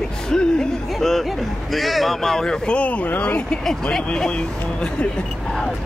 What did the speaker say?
Nigga, get it, get it. Niggas mama out here fooling, huh? When you.